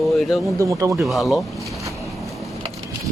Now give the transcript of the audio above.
এটার মধ্যে মোটামুটি ভালো।